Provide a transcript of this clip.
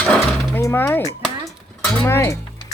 ไม่ไหม้ ฮะ ไม่ไหม้